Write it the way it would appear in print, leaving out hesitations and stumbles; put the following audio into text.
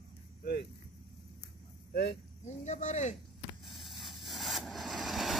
ஏய் ஏய் இங்க பாரு.